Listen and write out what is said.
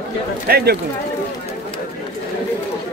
এই দেখুন।